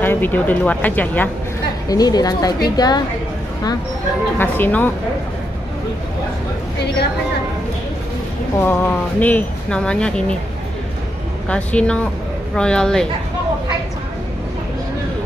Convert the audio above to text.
Saya video di luar aja ya. Ini di lantai 3, kasino. Oh, ini namanya ini Casino Royale.